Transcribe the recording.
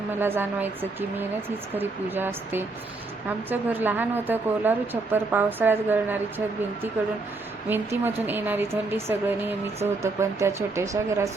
मला जाणवायचं की मेहनत हीच खरी पूजा असते. आमचं घर लहान होतं. कौलारू छप्पर, पावसाळ्यात गळणारी छत, भिंतीमधून येणारी थंडी, सगळं नेहमीचं होतं. पण त्या छोट्याशा घरात.